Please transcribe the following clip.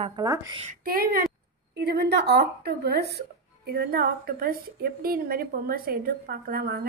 பார்க்கலாம். தேவையான இது வந்து ஆக்டோபஸ். எப்படி இந்த மாதிரி பொம்மை செய்து பார்க்கலாம் வாங்க.